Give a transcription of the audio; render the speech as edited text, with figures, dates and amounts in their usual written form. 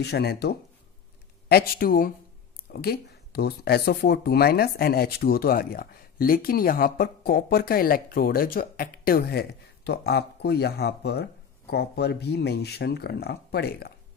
है तो H2O, okay, तो SO4 2- and H2O तो आ गया, लेकिन यहां पर कॉपर का इलेक्ट्रोड है जो एक्टिव है, तो आपको यहां पर कॉपर भी मेंशन करना पड़ेगा।